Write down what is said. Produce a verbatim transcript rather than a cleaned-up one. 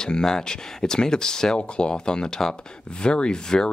To match. It's made of sailcloth on the top. Very, very